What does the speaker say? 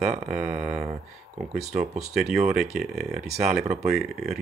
Con questo posteriore che risale però poi.